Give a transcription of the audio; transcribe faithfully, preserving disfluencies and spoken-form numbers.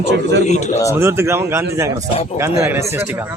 Mudurthi గ్రామం, Gandhinagar sir, Gandhinagar S C S T colony.